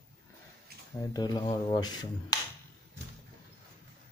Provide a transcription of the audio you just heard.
এটা হলো আমার ওয়াশরুম।